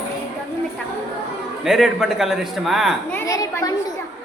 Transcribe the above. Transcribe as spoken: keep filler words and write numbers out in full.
నేరేడు పండు కలర్ ఇష్టమా? నేరేడు పండు.